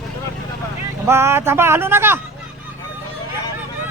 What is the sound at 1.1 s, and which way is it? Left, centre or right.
Speech, centre.